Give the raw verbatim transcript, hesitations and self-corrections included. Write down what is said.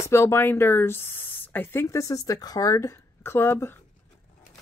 Spellbinders, I think this is the Card Club.